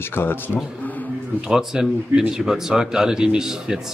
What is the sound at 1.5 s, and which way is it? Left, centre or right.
Speech, centre.